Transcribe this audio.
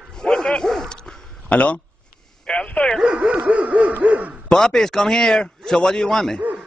What's that? Hello? Yeah, I'm still here. Puppies, come here. So what do you want me?